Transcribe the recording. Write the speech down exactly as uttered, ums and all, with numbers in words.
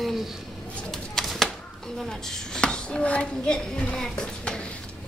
And I'm gonna see what I can get next here.